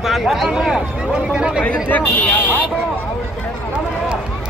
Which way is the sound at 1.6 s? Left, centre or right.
Left.